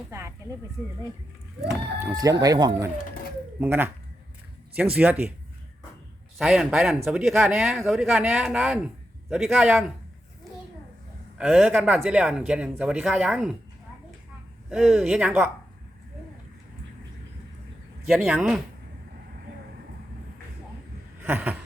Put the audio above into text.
อกาสก็เลยไปซื้อเลย เอาเสียงไผห้องเงินมึงกันนะเสียงเสือติใส่นั่นไปนั่นสวัสดีค่ะแน่สวัสดีค่ะแน่นั่นสวัสดีค่ะยัง เออกันบ้านเสร็จแล้วนั่นเขียนหยังสวัสดีค่ะยัง เออเขียนหยังก็เขียนหยัง